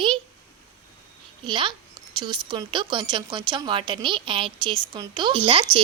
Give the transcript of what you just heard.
ఇలా చూసుకుంటూ కొంచెం కొంచెం వాటర్ని యాడ్ చేసుకుంటూ ఇలా.